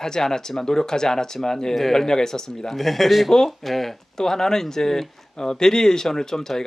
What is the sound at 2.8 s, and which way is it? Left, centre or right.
Speech, centre.